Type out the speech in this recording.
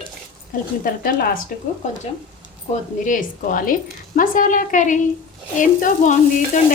కలిపిన తర్వాత లాస్ట్కు కొంచెం కొత్తిమీర వేసుకోవాలి. మసాలా కర్రీ ఎంతో బాగుంది.